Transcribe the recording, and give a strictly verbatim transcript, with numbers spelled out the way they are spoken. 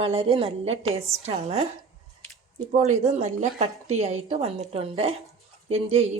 വളരെ നല്ല ടേസ്റ്റാണ്. ഇപ്പോൾ ഇത് നല്ല കട്ടിയായിട്ട് വന്നിട്ടുണ്ട്. എന്റെ ഈ